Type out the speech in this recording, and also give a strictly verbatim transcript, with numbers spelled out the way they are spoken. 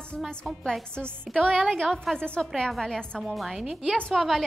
Mais complexos. Então é legal fazer sua pré-avaliação online e a sua avaliação.